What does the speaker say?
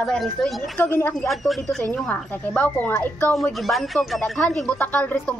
Ba Ernesto, ikaw gini akong giadto dito sa inyo ha. Kay baw ko nga ikaw mo gibantog nga daghan kay butakal diri sa.